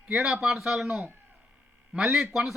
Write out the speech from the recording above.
క్రీడా పాఠశాలను మళ్ళీ.